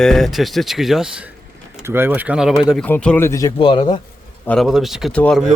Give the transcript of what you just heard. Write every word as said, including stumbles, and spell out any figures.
Ee, teste çıkacağız. Tugay Başkan arabayı da bir kontrol edecek bu arada. Arabada bir sıkıntı var mı yok.